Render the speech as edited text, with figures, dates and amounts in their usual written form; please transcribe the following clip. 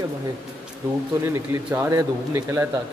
भाई धूप तो नहीं निकली, चाह रहे हैं धूप निकला है ताकि।